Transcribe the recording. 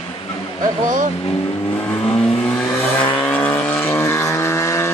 Echt waar?